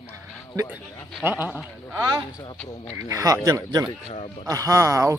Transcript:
Haa, jana, jana. Aha, ok.